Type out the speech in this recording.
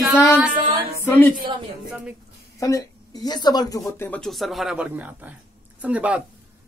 किसान, श्रमिक, समझे, ये सब वर्ग जो होते हैं बच्चों सर्वहारा वर्ग में आता है, समझे बात।